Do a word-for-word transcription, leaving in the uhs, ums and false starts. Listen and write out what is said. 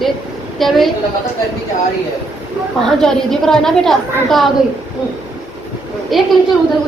त्यावेळी. लगा था गर्मी जा रही है. कहाँ जा रही है? दिख रहा है ना बेटा, उनका आ गई. एक लेक्चर उधर.